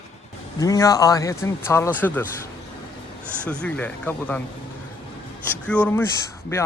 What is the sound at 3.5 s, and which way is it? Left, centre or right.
Speech, centre.